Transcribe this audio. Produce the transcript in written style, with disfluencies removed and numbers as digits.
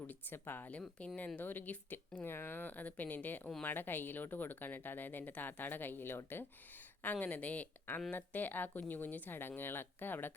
കുടിച്ച പാലും പിന്നെ എന്തോ ഒരു ഗിഫ്റ്റ് അത് പെണ്ണിന്റെ ഉമ്മയുടെ കയ്യിലോട്ട് കൊടുക്കണം കേട്ടോ, അതായത് എന്റെ താത്താടെ കയ്യിലോട്ട്. അങ്ങനെ ദേ അന്നത്തെ ആ കുഞ്ഞു കുഞ്ഞു ചടങ്ങുകളൊക്കെ അവിടെ.